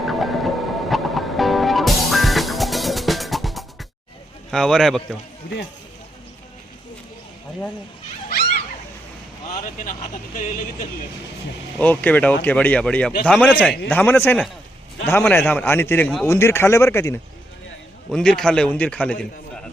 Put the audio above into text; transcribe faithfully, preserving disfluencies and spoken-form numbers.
हा, वर आहे बघ तेव्हा. ओके बेटा, ओके, बढिया बढिया. धामणच आहे, धामणच आहे ना? धामण आहे, धामण. आणि तिने उंदीर खाल्ले बरं का तिने. उंदीर खाल्ले, उंदीर खाल्ले तिने.